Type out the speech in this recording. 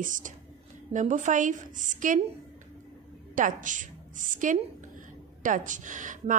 Number 5, skin touch. Skin touch.